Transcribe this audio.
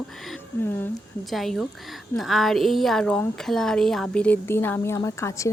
যাই হোক, আর এই রং খেলা আর এই আবিরের দিন আমি আমার কাছের।